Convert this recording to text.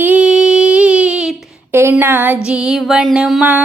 એના જીવનમાં.